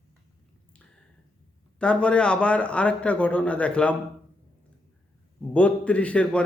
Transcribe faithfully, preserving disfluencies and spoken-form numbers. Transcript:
তারপরে আবার আরেকটা ঘটনা দেখলাম, বত্রিশের পরে।